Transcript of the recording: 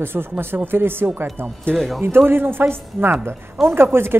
Pessoas começam a oferecer o cartão. Que legal. Então ele não faz nada. A única coisa que